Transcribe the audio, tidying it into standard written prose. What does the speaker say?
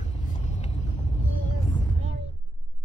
He is very.